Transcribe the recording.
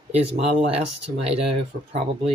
Is my last tomato for probably